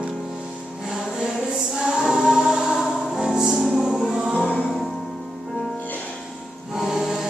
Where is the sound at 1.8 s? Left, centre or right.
Centre.